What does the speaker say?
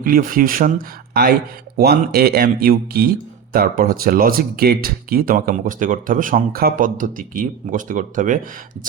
Nuclear fusion, I1 AMU কি, তারপর হচ্ছে লজিক গেট কি তোমাকে মুখস্থ করতে হবে, সংখ্যা পদ্ধতি কি মুখস্থ করতে হবে।